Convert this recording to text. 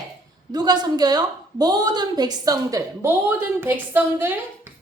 누가 섬겨요? 모든 백성들, 모든 백성들.